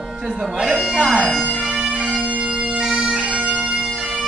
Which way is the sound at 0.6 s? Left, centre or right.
Centre.